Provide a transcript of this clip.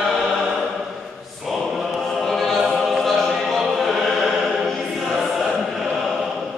Spomena su za živote i za sadnja.